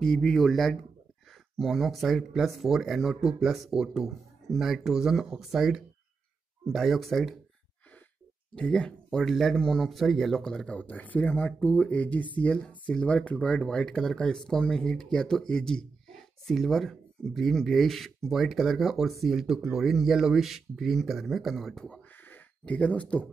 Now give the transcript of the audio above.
PbO lead monoxide plus 4 NO2 plus O2, nitrogen oxide dioxide, ठीक है, और lead monoxide yellow colour का होता है। फिर हमारा 2 AgCl silver chloride white colour का, इसको हमने हीट किया तो Ag silver green greyish white colour का और Cl2 chlorine yellowish green colour में कन्वर्ट हुआ, ठीक है दोस्तों।